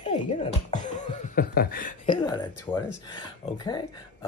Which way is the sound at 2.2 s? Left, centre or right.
Centre.